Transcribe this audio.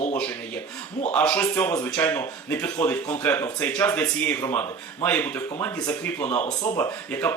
Оголошення є. Ну, а що з цього, звичайно, не підходить конкретно в цей час для цієї громади. Має бути в команді закріплена особа, яка